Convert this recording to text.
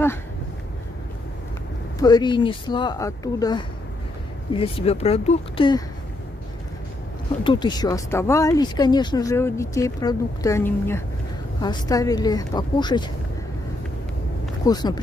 Принесла оттуда для себя продукты. Тут еще оставались, конечно же, у детей продукты. Они мне оставили покушать. Вкусно.